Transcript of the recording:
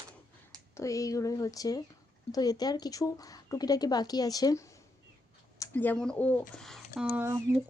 তো এইগুলোই হচ্ছে। তো এতে আর কিছু টুকিটাকি বাকি আছে, যেমন ও মুকুট।